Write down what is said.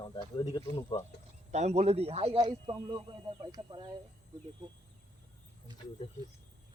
ওইদিকে টুনু কর। তা আমি বলে দিই, হাই গাইস, तो हम लोगों को इधर पैसा पड़ा है, तो देखो। দেখিস।